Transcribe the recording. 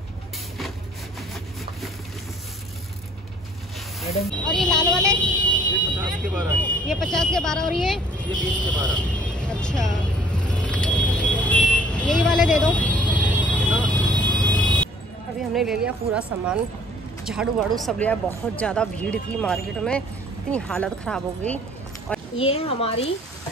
और ये लाल वाले? ये 50 के 12 है। ये 50 के 12 और ये? ये 20 के 12। अच्छा, यही वाले दे दो। अभी हमने ले लिया पूरा सामान, झाड़ू वाड़ू सब लिया। बहुत ज़्यादा भीड़ थी मार्केट में, इतनी हालत ख़राब हो गई। और ये हमारी।